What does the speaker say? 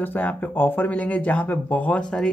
दोस्तों यहाँ पे ऑफर मिलेंगे, जहाँ पे बहुत सारी।